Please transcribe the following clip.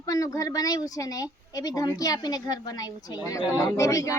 નું ઘર બનાવ્યું છે ને એ બી ધમકી આપીને ઘર બનાવ્યું છે. એ બી.